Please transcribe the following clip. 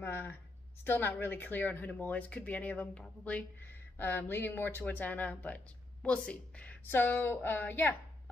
Still not really clear on who the mole is. Could be any of them, probably. I'm leaning more towards Anna, but we'll see. So, yeah.